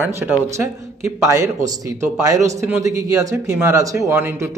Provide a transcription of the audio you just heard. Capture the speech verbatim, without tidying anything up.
সেটা হচ্ছে কি পায়ের অস্থি। তো পায়ের অস্থির মধ্যে কি কি আছে? ফিমার আছে ওয়ান ইন্টু।